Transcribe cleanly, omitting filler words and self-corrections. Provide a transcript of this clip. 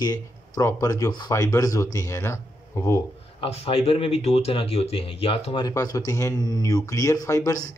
के प्रॉपर जो फाइबर्स होते हैं ना वो। अब फाइबर में भी दो तरह के होते हैं, या तो हमारे पास होते हैं न्यूक्लियर फाइबर्स।